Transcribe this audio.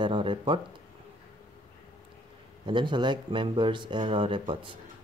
Error report, and then select members error reports.